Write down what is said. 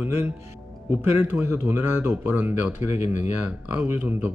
는 오펜을 통해서 돈을 하나도 못 벌었는데 어떻게 되겠느냐? 아, 우리 돈 더.